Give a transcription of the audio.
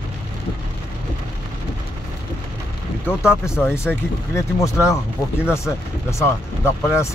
Então tá, pessoal, é isso aí que eu queria te mostrar um pouquinho da praia.